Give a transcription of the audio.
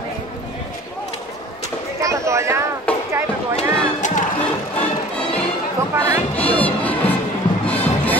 Fica aí pra tu olhar? Fica aí pra tu olhar? Vamos parar aqui, ó.